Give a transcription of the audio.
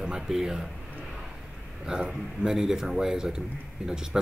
There might be many different ways I can, just by